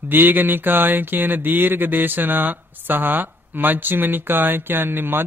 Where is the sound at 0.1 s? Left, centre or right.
Right.